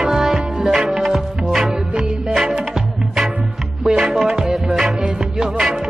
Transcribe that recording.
My love for you, baby, will forever endure.